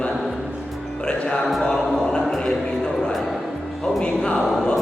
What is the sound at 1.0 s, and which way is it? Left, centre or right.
Speech, centre.